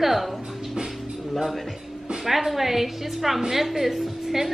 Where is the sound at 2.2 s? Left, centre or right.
Centre.